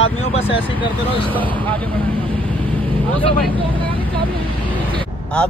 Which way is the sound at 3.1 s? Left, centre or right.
Centre.